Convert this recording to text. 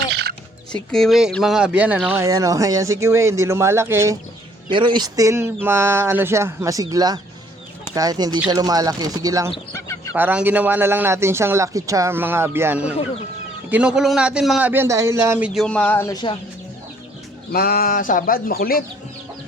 Si Kiwi, mga abyan, ano, ayan oh, ayan si Kiwi, hindi lumalaki. Pero still, ano siya, masigla. Kahit hindi siya lumalaki, sige lang. Parang ginawa na lang natin siyang lucky charm, mga abyan. Kinukulong natin, mga abyan, dahil medyo ano siya, masabad, makulit.